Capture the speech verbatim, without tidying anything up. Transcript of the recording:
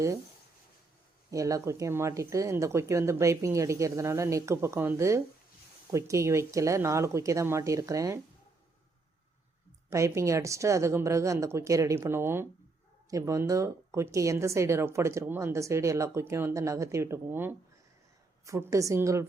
எல்லா கொக்கியும் மாட்டிட்டு, இந்த கொக்கி வந்து பைப்பிங் அடிக்கிறதுனால நெக்கு பக்கம் வந்து கொக்கி வைக்கலை, நாலு கொக்கி தான் மாட்டியிருக்கிறேன். பைப்பிங் அடிச்சுட்டு அதுக்கு பிறகு அந்த கொக்கியை ரெடி பண்ணுவோம். இப்போ வந்து கொக்கி எந்த சைடு ரப் அடிச்சிருக்கோமோ அந்த சைடு எல்லா கொக்கியும் வந்து நகர்த்தி விட்டுக்குவோம். Food single.